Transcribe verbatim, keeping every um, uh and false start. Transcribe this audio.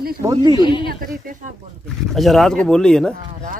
बोली हुई। अच्छा, रात को बोली है ना? हाँ, रात।